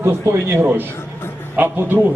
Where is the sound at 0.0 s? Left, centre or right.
Right.